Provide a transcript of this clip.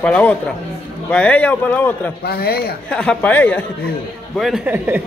Para la otra. ¿Para ella o para la otra? Para ella. Para ella. Sí. Bueno.